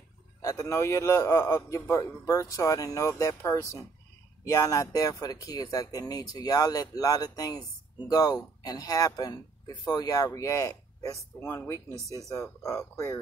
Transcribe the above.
Have to know your birth chart and know of that person. Y'all not there for the kids like they need to. Y'all let a lot of things go and happen before y'all react. That's the one weaknesses of Aquarius.